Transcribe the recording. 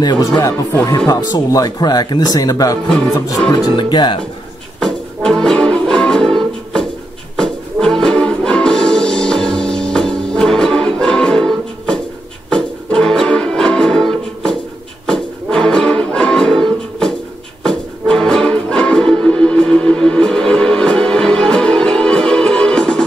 There was rap before hip-hop sold like crack, and this ain't about Queens, I'm just bridging the gap.